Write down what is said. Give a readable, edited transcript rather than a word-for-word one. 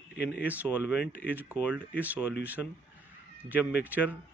in a solvent is called a solution. जब mixture.